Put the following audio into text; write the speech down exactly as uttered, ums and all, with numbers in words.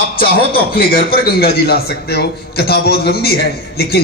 आप चाहो तो अपने घर पर गंगा जी ला सकते हो। कथा बहुत लंबी है, लेकिन।